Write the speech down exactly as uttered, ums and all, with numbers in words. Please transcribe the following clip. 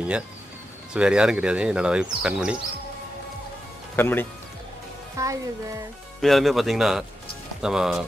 So வேறு யாரும் கிடையாது, என்னோடய ஒய்ஃப் கண்மணி. கண்மணி, ஹாய். உண்மையாலுமே பார்த்தீங்கன்னா நம்ம.